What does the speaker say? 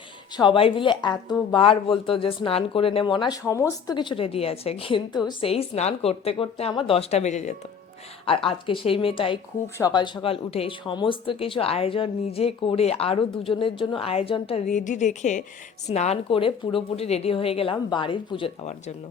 সবাই মিলে এতবার বলতো যে স্নান করে নে মনা, সমস্ত কিছু রেডি আছে, কিন্তু সেই স্নান করতে করতে আমার 10টা বেজে যেত। আর আজকে সেই মেয়েটাই খুব সকাল সকাল উঠে সমস্ত কিছু আয়োজন নিজে করে আরও দুজনের জন্য আয়োজনটা রেডি রেখে স্নান করে পুরোপুরি রেডি হয়ে গেলাম বাড়ির পুজো দেওয়ার জন্য।